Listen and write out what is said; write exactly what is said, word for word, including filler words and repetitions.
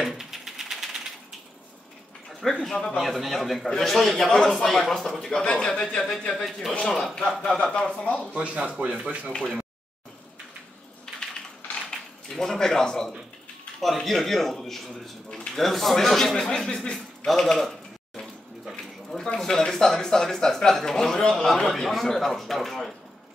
Отпрыгнешь? Нет, у меня нету блинка. Если что, я, я прыгну своих, просто будьте готовы. Отойти, отойти, отойти, отойти. Точно? Да, да, да, tower сломал. Точно отходим, точно уходим. И можем high ground сразу же. Парни, Гира, Гира вот тут еще, смотрите. Я Без, без, без, без, без. Да, да, да, да. Не так уже. Все, на беста, на беста, на беста. Спрятать его можешь? Он умрет, он умрет. А, убили, все, хорош, хорош.